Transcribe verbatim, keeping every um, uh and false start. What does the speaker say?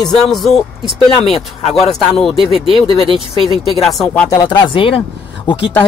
Realizamos o espelhamento. Agora está no D V D. O D V D a gente fez a integração com a tela traseira, o que está